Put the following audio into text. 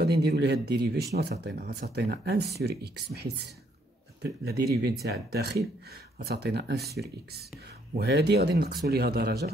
غادي نديرو ليها ال dérivée، شنو غتعطينا؟ غتعطينا 1 sur x، حيت la dérivée نتاع الداخل غتعطينا 1 sur x، وهادي غادي نقصو ليها درجه.